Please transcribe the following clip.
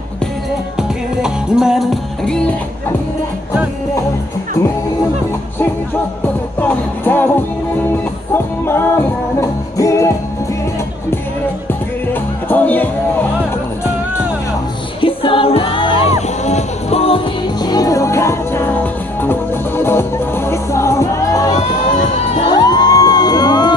그래 그래 네 맘은 안 그래 안 그래 안 그래. 내 눈빛을 줬다 뺐다 다 보이는 네 속마음에 나는 그래 그래 그래 그래. Oh yeah. It's alright. 우리 집으로 가자. It's alright.